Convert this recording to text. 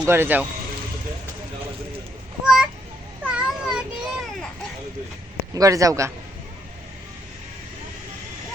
ঘরে যাও, ঘরে যাও গা।